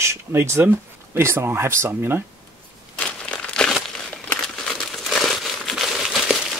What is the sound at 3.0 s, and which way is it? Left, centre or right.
Crumpling, centre.